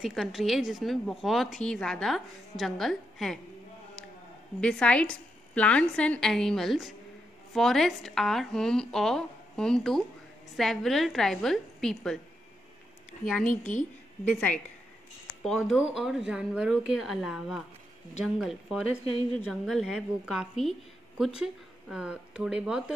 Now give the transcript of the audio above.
Country है जिसमें बहुत ही ज़्यादा जंगल हैं। Besides plants and animals, forest are home to several tribal people. यानी कि बिसाइड पौधों और जानवरों के अलावा जंगल, फॉरेस्ट यानी जो जंगल है वो काफ़ी कुछ थोड़े बहुत।